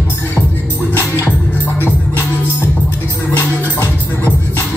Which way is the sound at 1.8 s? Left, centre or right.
Left.